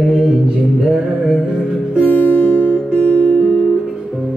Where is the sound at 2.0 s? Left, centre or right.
Left.